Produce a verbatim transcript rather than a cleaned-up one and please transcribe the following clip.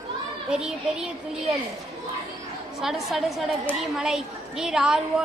பெரிய பெரிய துளிகள், சட சட சட பெரிய மழை நீர் ஆர்வோ.